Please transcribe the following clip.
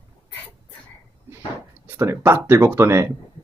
ちょっとね、バッて動くとね、